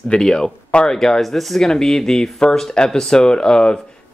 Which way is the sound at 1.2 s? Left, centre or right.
Centre.